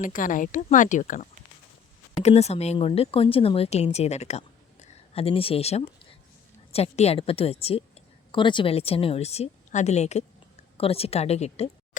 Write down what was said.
തണുക്കാനായിട്ട് മാറ്റി വെക്കണം. തണുക്കുന്ന സമയം കൊണ്ട് കൊഞ്ച് നമുക്ക് ക്ലീൻ ചെയ്തെടുക്കാം. അതിനുശേഷം ചട്ടി അടുപ്പത്ത് വെച്ച് കുറച്ച് വെളിച്ചെണ്ണ ഒഴിച്ച് അതിലേക്ക് കുറച്ച് കടുകിട്ട്.